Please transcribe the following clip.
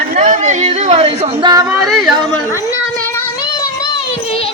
அண்ணாமே இதுவரை சொந்தமாறியாமல். அண்ணா மேடம் இருந்து இங்கு.